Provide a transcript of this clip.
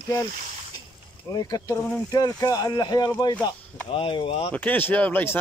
الله يكثر من مثالك على اللحية البيضاء. ايوا ما كاينش فيها بلايص.